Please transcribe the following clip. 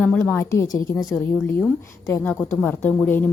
നമ്മൾ മാറ്റി വെച്ചിരിക്കുന്ന ചെറിയുള്ളിയും തേങ്ങാക്കൊത്തും വറുത്തതും കൂടി അതിന്.